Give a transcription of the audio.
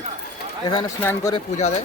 এখানে স্নান করে পূজা দেয়।